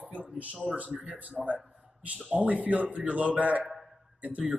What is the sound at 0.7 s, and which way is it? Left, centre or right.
A man's voice, right.